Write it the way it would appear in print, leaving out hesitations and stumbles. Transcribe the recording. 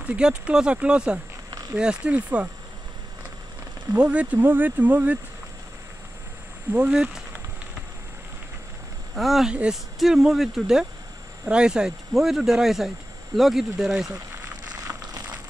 To get closer, closer. We are still far. Move it, move it, move it. Move it. Ah, it's still move it to the right side. Move it to the right side. Lock it to the right side.